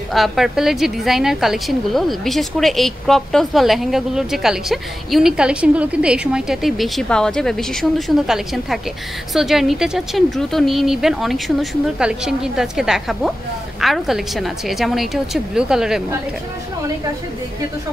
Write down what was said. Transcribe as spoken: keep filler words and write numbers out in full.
পার্পেলের যে ডিজাইনার কালেকশনগুলো, বিশেষ করে এই ক্রপ টপস বা লেহেঙ্গাগুলোর যে কালেকশন, ইউনিক কালেকশনগুলো কিন্তু এই সময়টাতেই বেশি পাওয়া যায় বা বেশি সুন্দর সুন্দর কালেকশন থাকে। সো যারা নিতে চাচ্ছেন দ্রুত নিয়ে নেবেন, অনেক সুন্দর সুন্দর কালেকশন কিন্তু আজকে দেখাবো। আরও কালেকশন আছে, যেমন এটা হচ্ছে ব্লু কালারের মধ্যে। অনেক আসে, দেখে তো।